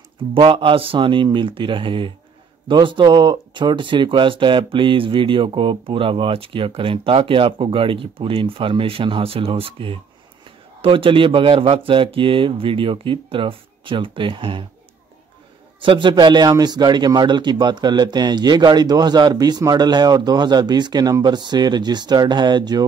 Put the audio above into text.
बआसानी मिलती रहे। दोस्तों, छोटी सी रिक्वेस्ट है, प्लीज़ वीडियो को पूरा वॉच किया करें ताकि आपको गाड़ी की पूरी इंफॉर्मेशन हासिल हो सके। तो चलिए बगैर वक्त ज़ाया किए वीडियो की तरफ चलते हैं। सबसे पहले हम इस गाड़ी के मॉडल की बात कर लेते हैं। ये गाड़ी 2020 मॉडल है और 2020 के नंबर से रजिस्टर्ड है, जो।